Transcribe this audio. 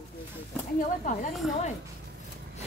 Anh Hiếu ơi, cởi ra đi Hiếu ơi.